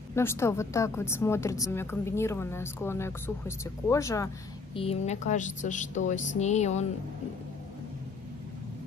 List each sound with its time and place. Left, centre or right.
0.1 s a woman's voice: centre
4.7 s speech: left